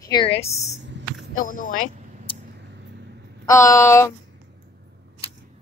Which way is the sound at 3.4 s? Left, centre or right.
Centre.